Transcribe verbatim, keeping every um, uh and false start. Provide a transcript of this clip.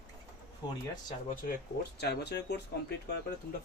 Four years, চার বছরের course. চার বছরের কোর্স কমপ্লিট করার পরে তোমরা।